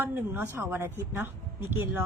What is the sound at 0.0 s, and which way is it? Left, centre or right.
A woman's voice, right.